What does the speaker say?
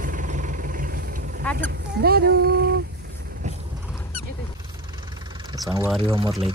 आजा। दादू। संगवारी हो, मोर लइका।